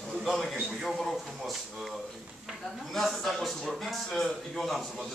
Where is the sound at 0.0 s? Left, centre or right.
Centre.